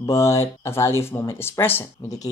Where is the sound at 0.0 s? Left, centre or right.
Centre.